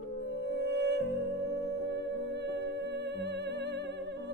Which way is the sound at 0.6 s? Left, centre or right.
Right.